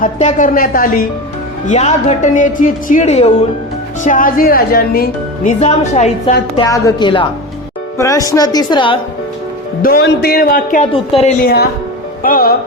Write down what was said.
हत्या करण्यात आली. या घटनेची चीड येऊन शहाजी राजांनी निजामशाहीचा त्याग केला. प्रश्न तिसरा, 2-3 वाक्यात उत्तरे लिहा. अ.